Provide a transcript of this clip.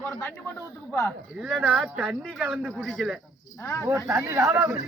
ஒரு தண்ணி மட்டும் ஊத்துக்குப்பா. இல்லடா, தண்ணி கலந்து குடிக்கல. ஓ, தண்ணி லாபா.